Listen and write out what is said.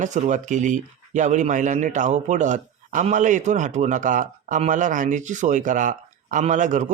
सुरुवात केली. यावेळी महिलांनी टाहो फोडत, आम्हाला येथून हटवू नका, आम्हाला राहण्याची सोय करा, आम्हाला घरकुल.